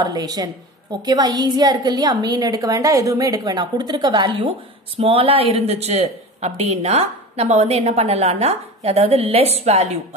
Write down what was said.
Correlation. ஓகேவா? ஈஸியா இருக்கு இல்லையா? மீன் எடுக்க வேண்டாம், எதுவுமே எடுக்க வேண்டாம். கொடுத்துருக்க வேல்யூ ஸ்மாலா இருந்துச்சு அப்படின்னா நம்ம வந்து என்ன பண்ணலாம்னா, அதாவது லெஸ் வேல்யூ.